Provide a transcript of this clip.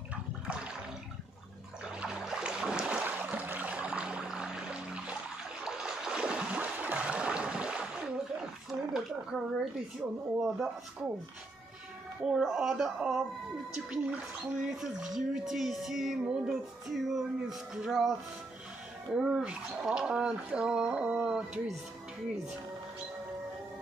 Excluded accuracy on all other schools or other techniques, places, beauty, see, model, steel, grass, earth, and trees.